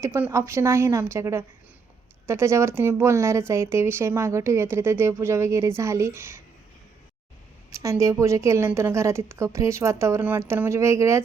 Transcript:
ते पण ऑप्शन आहे ना आमच्याकडं, तर त्याच्यावरती मी बोलणारच आहे. ते विषय मागं ठेवूया. तरी तर देवपूजा वगैरे झाली आणि देवपूजा केल्यानंतर घरात इतकं फ्रेश वातावरण वाटतं ना, म्हणजे वेगळ्याच.